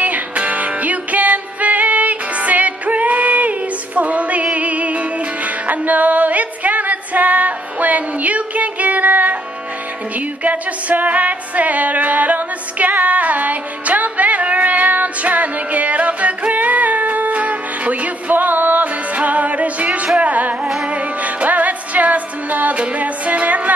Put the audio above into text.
You can face it gracefully. I know it's kinda tough when you can't get up and you've got your sights set right on the sky, jumping around trying to get off the ground. Well, you fall as hard as you try. Well, it's just another lesson in life.